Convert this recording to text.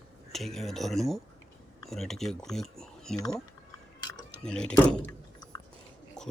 ঠিক এভাবে ধরে নেব, ধরে এটাকে ঘুরিয়ে নেব, নিলে এটাকে।